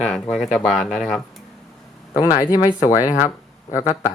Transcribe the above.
มันก็จะบานแล้วนะครับ ตรงไหนที่ไม่สวยนะครับ แล้วก็ตัด